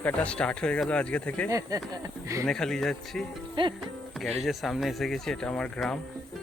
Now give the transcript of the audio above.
কাটা স্টার্ট হয়ে গেল আজকে থেকে। ধনেখালি যাচ্ছি, গ্যারেজের সামনে এসে গেছি। এটা আমার গ্রাম।